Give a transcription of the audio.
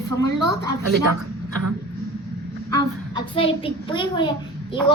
Самолёт, а Літак. Ага. А цей підпригує і.